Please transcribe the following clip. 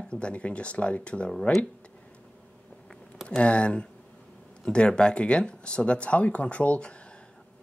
Then you can just slide it to the right and they're back again. So that's how you control.